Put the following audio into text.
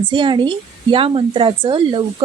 आणि या मंत्राचं लवकर.